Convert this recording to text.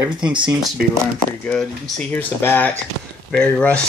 Everything seems to be running pretty good. You can see here's the back, very rusty.